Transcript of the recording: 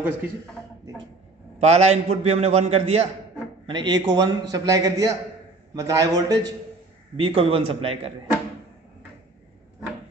Focus कीजिए, देखिए पहला इनपुट भी हमने 1 कर दिया, मैंने ए को 1 सप्लाई कर दिया, मतलब high voltage, B को भी 1 सप्लाई कर रहे हैं।